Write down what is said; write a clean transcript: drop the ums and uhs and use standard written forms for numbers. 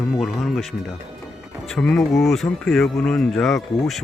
접목을 하는 것입니다. 접목의 성패 여부는 약